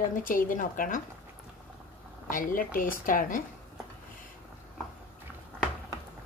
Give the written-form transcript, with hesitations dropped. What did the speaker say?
ഒന്ന് ചെയ്ത് നോക്കണം, നല്ല ടേസ്റ്റാണ്.